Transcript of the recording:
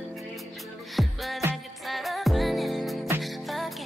But I get tired of running. Fucking.